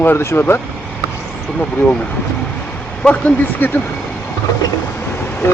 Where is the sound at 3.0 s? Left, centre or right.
Left.